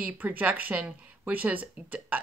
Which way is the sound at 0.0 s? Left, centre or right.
Right.